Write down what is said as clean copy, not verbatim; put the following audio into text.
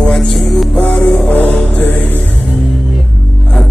I dream about her all day.